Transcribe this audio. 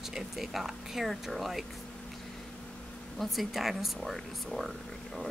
If they got character like, let's say dinosaurs or